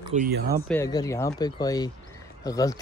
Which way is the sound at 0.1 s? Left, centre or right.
Right.